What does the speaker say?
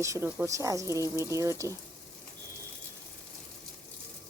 শুরু করছি আজকের এই ভিডিওটি।